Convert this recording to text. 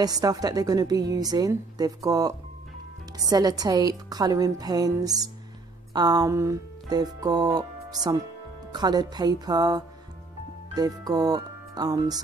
Their stuff that they're going to be using, they've got sellotape, colouring pens, they've got some coloured paper, they've got some